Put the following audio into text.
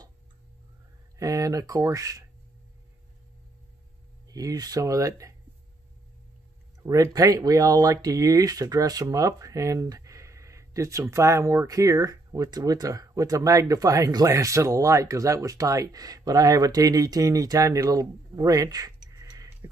And of course, use some of that red paint we all like to use to dress them up, and did some fine work here with the magnifying glass and a light, because that was tight. But I have a teeny, teeny, tiny little wrench. Of